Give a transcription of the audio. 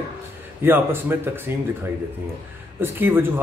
ये आपस में तकसीम दिखाई देती हैं। इसकी वजूहात।